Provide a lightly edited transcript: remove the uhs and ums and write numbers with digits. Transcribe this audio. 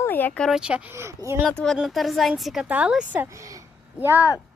Я, короче, і на тарзанці каталася. Я.